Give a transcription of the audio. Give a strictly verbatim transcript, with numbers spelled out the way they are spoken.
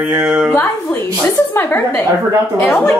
You. Lively. This is my birthday. I forgot to It only